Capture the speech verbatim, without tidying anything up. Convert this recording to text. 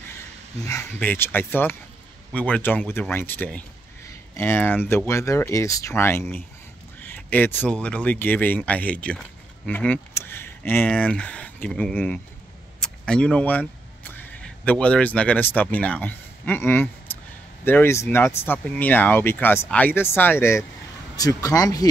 Bitch, I thought we were done with the rain today. And the weather is trying me. It's literally giving I hate you. Mm-hmm. And give me, and you know what? The weather is not gonna stop me now. Mm-mm. There is not stopping me now because I decided to come here.